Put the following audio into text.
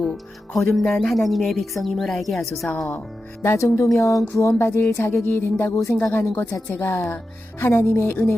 거듭난 하나님의 백성임을 알게 하소서. 나 정도면 구원받을 자격이 된다고 생각하는 것 자체가 하나님의 은혜.